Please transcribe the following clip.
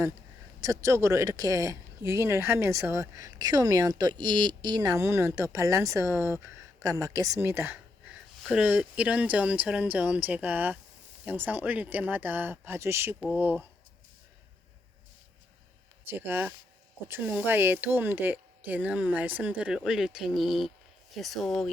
저쪽으로 이렇게 유인을 하면서 키우면 또 이 나무는 또 밸런스가 맞겠습니다. 이런 점 저런 점 제가 영상 올릴 때마다 봐주시고 제가 고추 농가에 도움되는 말씀들을 올릴 테니 계속.